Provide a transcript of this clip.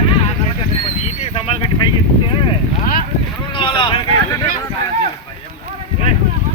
స్తంభాలు కట్టి పైకి ఎత్తితే.